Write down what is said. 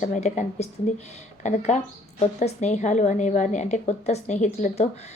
అయితే కనిపిస్తుంది. కనుక కొత్త స్నేహాలు అనేవారిని అంటే కొత్త స్నేహితులతో.